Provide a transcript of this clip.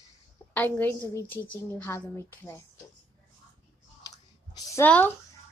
I'm going to be teaching you how to make Krepo. So,